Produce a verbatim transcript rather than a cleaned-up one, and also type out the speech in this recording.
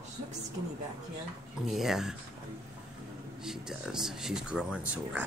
She looks skinny back here. Yeah, she does. She's growing so rapidly.